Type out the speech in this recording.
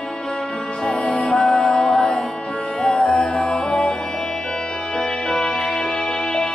And play my white piano.